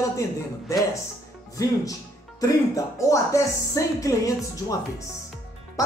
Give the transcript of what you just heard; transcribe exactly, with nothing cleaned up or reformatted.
Atendendo dez, vinte, trinta ou até cem clientes de uma vez.